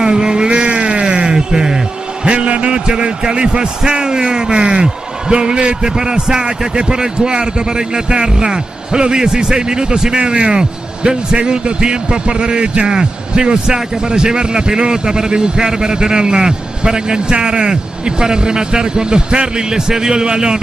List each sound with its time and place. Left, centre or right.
0.0 s vehicle: right
0.5 s a sound: right
2.2 s a man's voice: right